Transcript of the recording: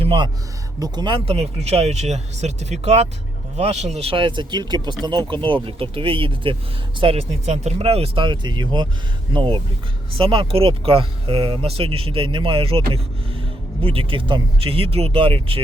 Всіма документами, включаючи сертифікат, ваша лишається тільки постановка на облік. Тобто ви їдете в сервісний центр МРЕО і ставите його на облік. Сама коробка на сьогоднішній день не має жодних будь-яких там чи гідроударів, чи